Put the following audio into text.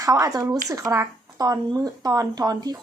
เขาอาจจะรู้สึกรักตอนที่